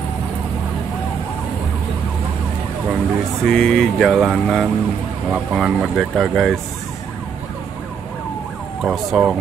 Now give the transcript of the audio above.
Kondisi jalanan Lapangan Merdeka guys, kosong.